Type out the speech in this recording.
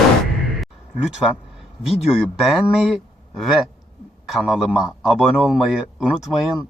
Lütfen videoyu beğenmeyi ve kanalıma abone olmayı unutmayın.